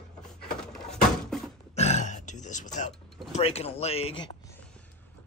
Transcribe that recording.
Do this without breaking a leg.